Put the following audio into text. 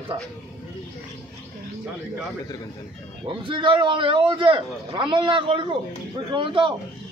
వంశీ గారు వాళ్ళు ఏమవుతుంది రమ్మని నా కొడుకు ఇక్కడ ఉంటావు.